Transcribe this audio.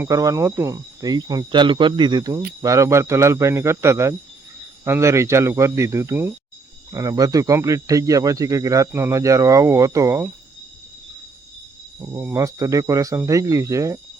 કરવાનું હતું તો એ પણ ચાલુ કરી દીધું હતું. બારોબાર તો લાલભાઈની કરતા હતા જ, અંદર એ ચાલુ કરી દીધું હતું. અને બધું કમ્પ્લીટ થઈ ગયા પછી કંઈક રાતનો નજારો આવો હતો. મસ્ત ડેકોરેશન થઈ ગયું છે.